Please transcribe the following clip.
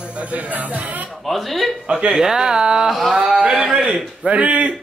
マジ？ Okay. Yeah. Ready, ready. Ready. 3.